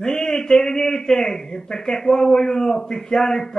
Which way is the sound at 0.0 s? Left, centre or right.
Centre.